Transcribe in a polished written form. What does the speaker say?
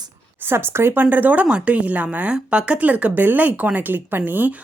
Subscribe பண்ணுறதோட மட்டும் இல்லாமல் பக்கத்தில் இருக்க பெல் ஐக்கானை கிளிக் பண்ணி.